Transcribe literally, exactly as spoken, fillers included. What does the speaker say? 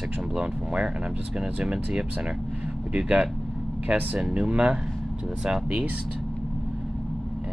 Section blown from where, and I'm just going to zoom into the epicenter. We do got Kesennuma to the southeast.